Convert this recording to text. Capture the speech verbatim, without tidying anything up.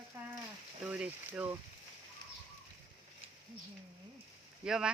ค่ะ ดูดิ ดู เยอะไหม